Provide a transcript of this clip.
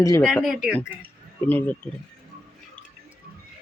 ഇതിൽ വെക്കാം. രണ്ട് കെട്ടി വെക്കാം. പിന്നെ ഒരു വെട്ടിട.